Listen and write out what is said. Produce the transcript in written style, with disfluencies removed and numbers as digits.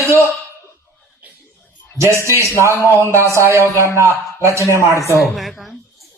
Justice Nagamohan Das ಆಯೋಗನ ರಚನೆ ಮಾಡ್ತು.